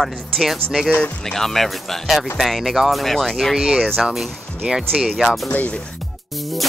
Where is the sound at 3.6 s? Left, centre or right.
Centre.